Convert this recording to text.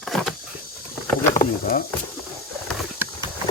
보겠습니다.